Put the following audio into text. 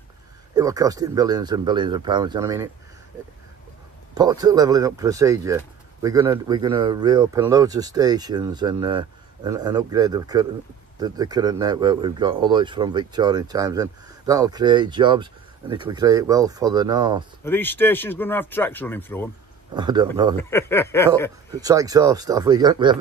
It was costing billions and billions of pounds, and I mean, part of the levelling up procedure, we're gonna reopen loads of stations and upgrade the current network we've got, although it's from Victorian times, and that'll create jobs and it'll create wealth for the north. Are these stations going to have tracks running through them? I don't know. Well, tracks off stuff. We haven't.